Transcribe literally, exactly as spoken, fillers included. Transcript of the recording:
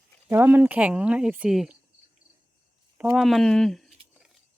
แต่ว่ามันแข็งนะ FC เพราะว่ามัน